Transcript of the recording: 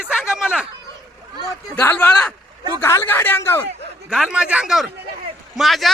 सांगा मला. घाल बाळा, तू घाल गाडी अंगावर, घाल माझ्या अंगावर, माझ्या.